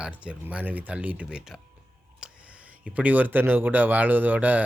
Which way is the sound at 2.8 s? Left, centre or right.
Right.